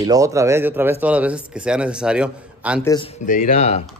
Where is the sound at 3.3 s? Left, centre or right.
Left.